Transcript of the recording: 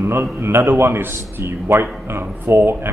Another one is the white 4